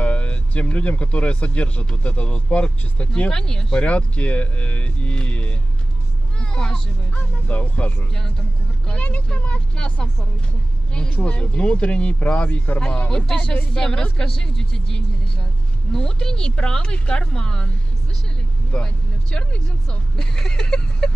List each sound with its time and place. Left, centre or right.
0.0 s speech: left
3.3 s speech: centre
3.8 s speech: left
7.2 s speech: left; by 21.1 s centre